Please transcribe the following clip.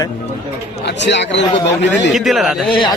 811 रुपये भावनी दिली. किती दिला दादा?